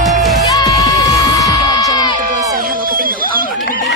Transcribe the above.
Shaking like jello, make the boys say hello, 'cause they know I'm rocking the big.